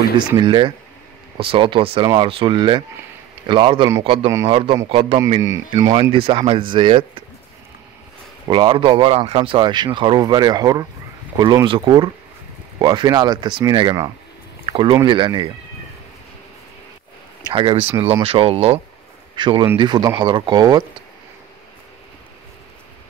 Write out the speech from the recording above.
بسم الله والصلاة والسلام على رسول الله. العرض المقدم النهاردة مقدم من المهندس أحمد الزيات، والعرض عبارة عن 25 خروف بري حر، كلهم ذكور، واقفين على التسمين يا جماعة، كلهم للأنية. حاجة بسم الله ما شاء الله، شغل نضيف قدام حضراتكم اهوت.